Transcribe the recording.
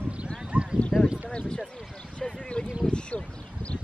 Давай, вставай, бо сейчас Юрий Вадимович щелкнет.